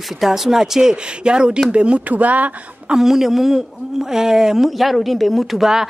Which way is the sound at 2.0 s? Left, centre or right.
Right.